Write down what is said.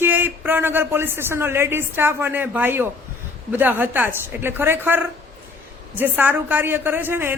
પ્રનગર police સ્ટેશનનો ladies staff અને ભાઈઓ બધા હતા જ. એટલે ખરેખર જે સારું કાર્ય કરે છે ને.